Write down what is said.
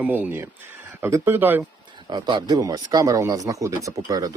Молнії. Відповідаю. Так, дивимось, камера у нас знаходиться попереду.